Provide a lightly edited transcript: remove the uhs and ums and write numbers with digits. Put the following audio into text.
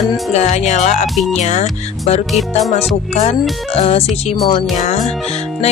Nggak nyala apinya, baru kita masukkan si cimolnya. Nah,